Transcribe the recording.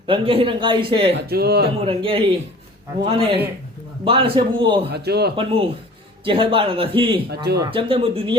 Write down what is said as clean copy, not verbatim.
રંગેહી રંગાઈ છે. સાચું. તેમ હું રંગેહી અને બાળ છે ભૂવો. સાચું. પણ હું ચહેર બાળ નથી. સાચું. જેમ તેમ હું દુનિયા.